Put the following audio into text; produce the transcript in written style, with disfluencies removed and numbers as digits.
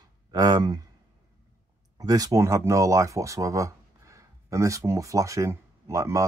This one had no life whatsoever, and this one was flashing like mad.